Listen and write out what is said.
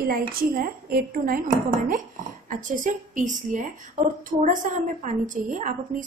इलायची है 8 to 9, उनको मैंने अच्छे से पीस लिया है। और थोड़ा सा हमें पानी चाहिए, आप अपने।